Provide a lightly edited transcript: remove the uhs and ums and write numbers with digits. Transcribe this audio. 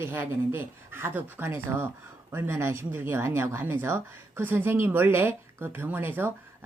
해야 되는데 하도 북한에서 얼마나 힘들게 왔냐고 하면서 그 선생님 몰래 그 병원에서.